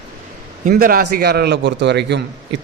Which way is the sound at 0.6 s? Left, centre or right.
Right.